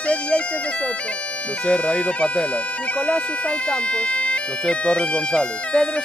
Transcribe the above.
Xosé Vieites de Soto. Xosé Raído Patelas. Nicolás Uzal Campos. Xosé Torres González. Pedro.